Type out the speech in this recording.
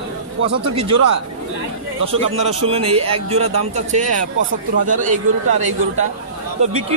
75 কি জোড়া? দর্শক আপনারা শুনলেন, এই এক জোড়া দাম চাচ্ছে 75,000, এই গরুটা আর এই গরুটা। তো বিক্রি।